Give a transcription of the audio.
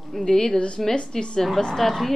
Nee, dat is Misty Simba staat hier.